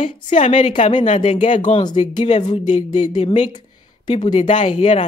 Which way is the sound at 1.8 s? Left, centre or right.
Centre.